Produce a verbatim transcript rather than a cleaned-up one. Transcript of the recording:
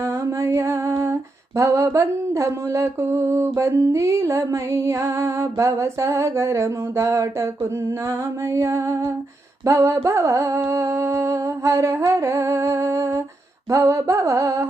భవబంధములకు బందీలమయ్యా, భవసాగరము దాటకున్నామయ్యా. భవ భవ హర హర భవ భవ.